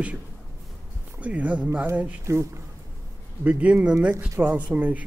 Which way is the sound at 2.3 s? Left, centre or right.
Right.